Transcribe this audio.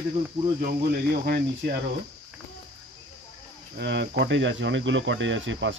দেখুন পুরো জঙ্গল এরিয়া, ওখানে নিচে আরো কটেজ আছে, অনেকগুলো কটেজ আছে পাশে।